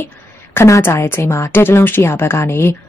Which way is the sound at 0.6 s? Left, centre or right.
Left.